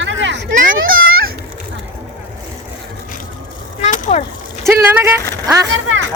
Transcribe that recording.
ನಂಗ್ ಕೊಡು. ಚಿನ್ನ ನನಗ.